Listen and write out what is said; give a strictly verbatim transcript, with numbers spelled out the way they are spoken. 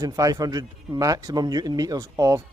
five hundred maximum newton meters of